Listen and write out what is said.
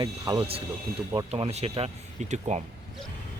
ভালো ছিল, কিন্তু বর্তমানে সেটা একটু কম।